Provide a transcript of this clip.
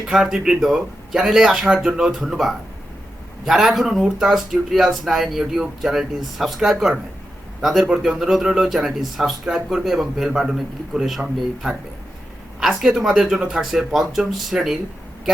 শিক্ষার্থীবৃন্দ, চ্যানেলে আসার জন্য ধন্যবাদ। যারা এখনও নূরতাজ টিউটোরিয়ালস 9 ইউটিউব চ্যানেলটি সাবস্ক্রাইব করে নাই, তাদের প্রতি অনুরোধ রইল চ্যানেলটি সাবস্ক্রাইব করবে এবং বেল বাটনে ক্লিক করে সঙ্গেই থাকবে। আজকে তোমাদের জন্য থাকছে পঞ্চম শ্রেণীর।